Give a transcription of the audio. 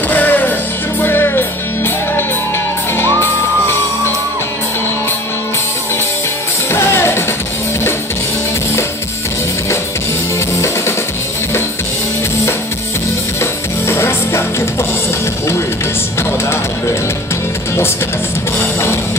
Тьмы. Раскатки торсов, увы, весьма модерны, пускай.